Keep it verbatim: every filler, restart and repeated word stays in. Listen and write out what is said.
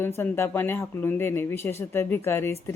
संतापाने हाकलून देणे, विशेषतः भिकारी, स्त्री.